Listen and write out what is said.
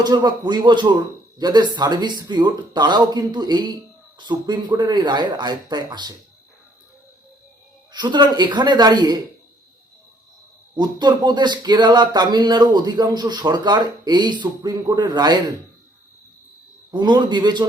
বছর বা 20 বছর যাদের সার্ভিস পিরিয়ড, তারাও কিন্তু এই সুপ্রিম কোর্টের এই রায়ের আয়ত্তায় আসে। সুতরাং এখানে দাঁড়িয়ে উত্তরপ্রদেশ, কেরালা, তামিলনাড়ু অধিকাংশ সরকার এই সুপ্রিম কোর্টের রায়ের পুনর্বিবেচনা।